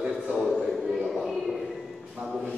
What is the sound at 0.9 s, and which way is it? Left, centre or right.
Music, centre.